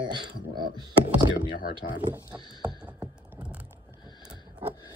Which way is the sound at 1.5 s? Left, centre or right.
Left.